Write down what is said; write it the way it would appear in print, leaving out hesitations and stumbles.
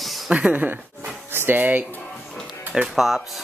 Steak. There's Pops.